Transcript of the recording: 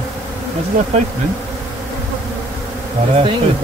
Wat is daai 5 man? Daar Thing.